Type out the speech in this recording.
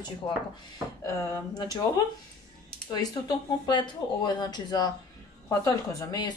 Ću ih ovako. Znači ovo, to je isto u tom kompletu, ovo je znači za hvataljka za meso.